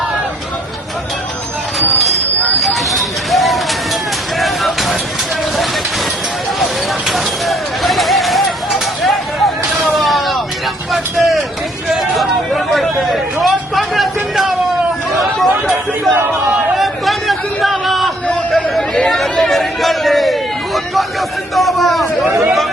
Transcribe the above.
Youth Congress Zindabad. Youth Congress Zindabad.